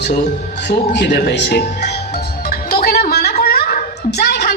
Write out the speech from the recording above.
খুব খিদে পাইছে। তোকে না মানা করলাম, যা এখান।